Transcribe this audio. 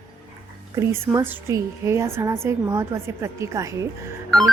Christmas tree हे या सणाचे एक महत्त्वाचे प्रतीक आहे आणि.